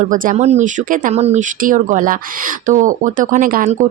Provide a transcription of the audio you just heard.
যেমন মিশুকে তেমন মিষ্টি ওর গলা। তো ও তো ওখানে গান।